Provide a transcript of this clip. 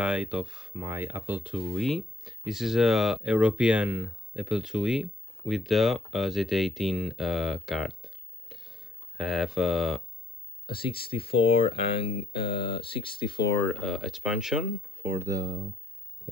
Of my Apple IIe. This is a European Apple IIe with the Z18 card. I have a 64 and 64 expansion for the